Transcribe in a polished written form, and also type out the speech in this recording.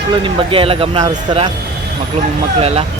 ಮಕ್ಕಳು ನಿಮ್ಮ ಬಗ್ಗೆ ಎಲ್ಲ ಗಮನ ಹರಿಸ್ತಾರ? ಮಕ್ಕಳು ಮೊಮ್ಮಕ್ಕಳೆಲ್ಲ?